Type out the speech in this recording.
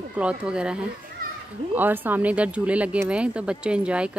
Cloth वगैरह हैं। और सामने इधर झूले लगे हुए हैं, तो बच्चे एंजॉय कर।